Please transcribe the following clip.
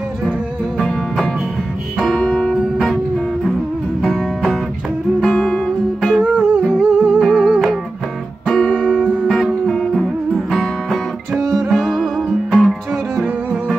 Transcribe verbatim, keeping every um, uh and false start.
(no speech)